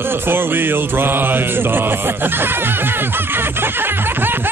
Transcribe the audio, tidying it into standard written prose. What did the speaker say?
Four-wheel drive stuff.